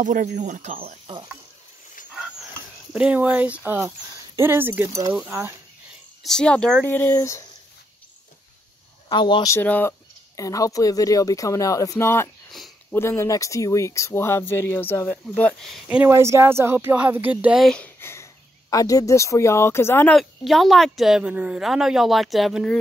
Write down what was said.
Whatever you want to call it. But anyways, it is a good boat. I see how dirty it is. I wash it up, and hopefully a video will be coming out. If not, within the next few weeks, we'll have videos of it. But anyways, guys, I hope y'all have a good day. I did this for y'all because I know y'all like the Evinrude. I know y'all like the Evinrude.